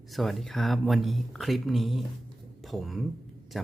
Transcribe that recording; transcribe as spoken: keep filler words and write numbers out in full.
สวัสดีครับ วันนี้คลิปนี้ ผมจะ